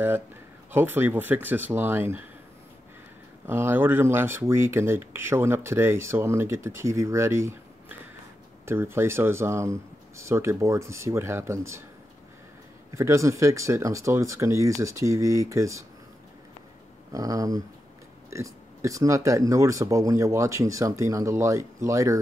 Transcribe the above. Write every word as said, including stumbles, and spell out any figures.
That hopefully will fix this line. Uh, I ordered them last week and they're showing up today, so I'm gonna get the T V ready to replace those um, circuit boards and see what happens. If it doesn't fix it, I'm still just gonna use this T V 'cause um, it's, it's not that noticeable when you're watching something on the light lighter.